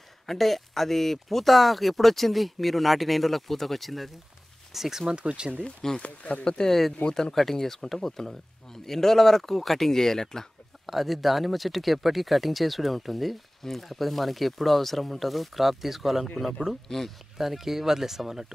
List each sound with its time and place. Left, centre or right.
0.3 s speech: centre
5.1 s speech: right
5.9 s speech: left
6.4 s speech: left
7.3 s speech: centre
10.9 s speech: centre
17.0 s speech: centre
17.4 s speech: centre